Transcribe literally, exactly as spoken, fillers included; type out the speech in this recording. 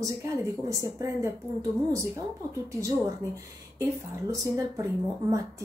Musicale, di come si apprende appunto musica un po' tutti i giorni e farlo sin dal primo mattino.